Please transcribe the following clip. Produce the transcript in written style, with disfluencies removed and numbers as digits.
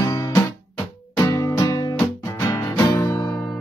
(no speech)